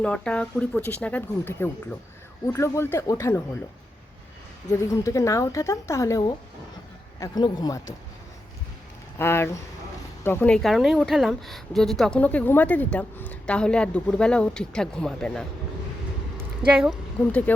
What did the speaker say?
9টা 20-25 নাগাদ ঘুম থেকে উঠলো। উঠলো বলতে ওঠানো হলো, যদি ঘুম থেকে না ওঠাতাম তাহলে ও এখনও ঘুমাতো। আর তখন এই কারণেই ওঠালাম, যদি তখন ওকে ঘুমাতে দিতাম তাহলে আর দুপুরবেলা ও ঠিকঠাক ঘুমাবে না। যাই হোক, ঘুম থেকে।